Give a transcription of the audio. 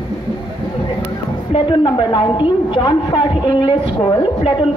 Platoon number 19, John Firth English School, Platoon.